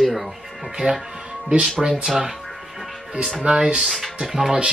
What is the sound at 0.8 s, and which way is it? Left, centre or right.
Speech, right.